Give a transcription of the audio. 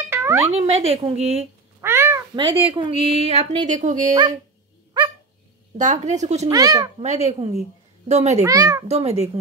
नहीं नहीं, मैं देखूंगी, मैं देखूंगी, आप नहीं देखोगे। दागने से कुछ नहीं होता, मैं देखूंगी। दो मैं देखूंगी, दो मैं देखूंगी।